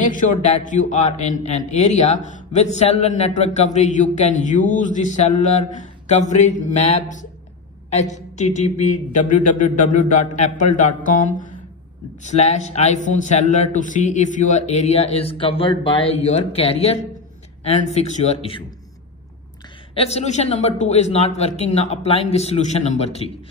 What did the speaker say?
Make sure that you are in an area with cellular network coverage. You can use the cellular coverage maps http www.apple.com/iPhone cellular to see if your area is covered by your carrier and fix your issue. If solution number 2 is not working, now applying the solution number 3.